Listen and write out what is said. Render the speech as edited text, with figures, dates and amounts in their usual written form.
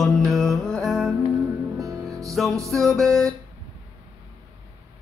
Nợ em dòng xưa bên.